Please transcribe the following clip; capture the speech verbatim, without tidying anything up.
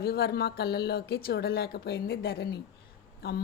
రవివర్మ కళ్ళల్లోకి చూడలేకపోయింది ధరణి. అమ్మో!